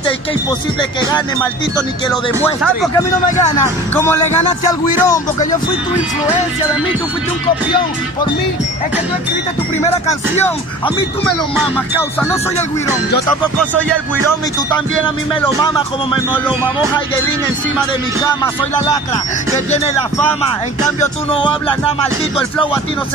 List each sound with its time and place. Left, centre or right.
1.8 s speech: centre
3.9 s speech: centre
11.5 s music: centre
15.4 s speech: centre
17.7 s speech: centre
21.0 s speech: centre